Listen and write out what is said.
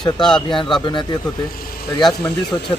स्वच्छता अभियान राबवण्यात येत होते. तर याच मंदिर स्वच्छता.